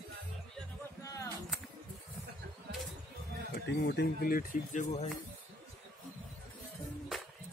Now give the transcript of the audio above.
Cutting वटिंग के लिए ठीक जगह है।